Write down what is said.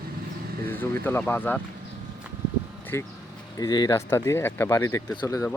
এই যে যোগীতলা বাজার, ঠিক এই যে এই রাস্তা দিয়ে একটা বাড়ি দেখতে চলে যাব।